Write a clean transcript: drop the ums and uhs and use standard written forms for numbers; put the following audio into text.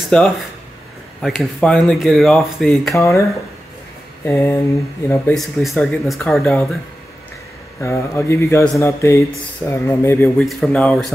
Stuff. I can finally get it off the counter and, you know, basically start getting this car dialed in. I'll give you guys an update, I don't know, maybe a week from now or something.